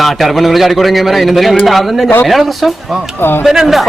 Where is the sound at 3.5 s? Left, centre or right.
Centre.